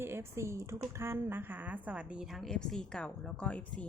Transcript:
FC ทุกๆท่านนะคะ สวัสดีทั้ง FC เก่าแล้วก็ FC